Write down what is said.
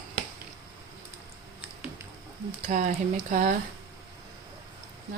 ค่ะเห็นไหมคะ